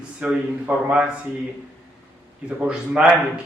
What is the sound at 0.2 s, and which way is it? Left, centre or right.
Speech, centre.